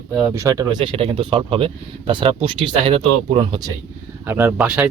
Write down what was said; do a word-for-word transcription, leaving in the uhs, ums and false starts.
বিষয়টা রয়েছে সেটা কিন্তু সলভ হবে। তাছাড়া পুষ্টির চাহিদা তো পূরণ হচ্ছেই। আপনার বাসায়।